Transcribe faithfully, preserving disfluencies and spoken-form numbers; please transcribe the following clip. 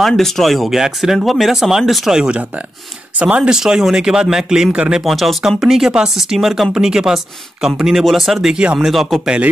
Destroy हो गया, accident हुआ, मेरा सामान डिस्ट्रॉय हो जाता है। सामान डिस्ट्रॉय होने के बाद मैं क्लेम करने पहुंचा उस कंपनी के पास, स्टीमर कंपनी के पास। कंपनी ने बोला सर देखिए हमने तो आपको पहले ही।